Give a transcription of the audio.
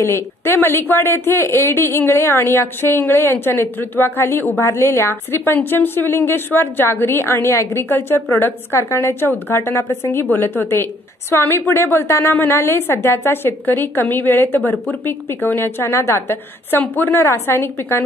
केले. ते मलिकवाड येथे AD Ingale आणि अक्षय इंगळे यांच्या नेतृत्वाखाली उभारलेल्या श्री पंचम शिवलिंगेश्वर जागरी आणि ॲग्रिकल्चर प्रोडक्ट्स कारखान्याच्या उद्घाटनाप्रसंगी बोलत होते. स्वामी पुढे बोलताना म्हणाले, सध्याचा शेतकरी कमी वेळेत भरपूर पीक पिकवण्याच्या नादात संपूर्ण रासायनिक पिकांकडे.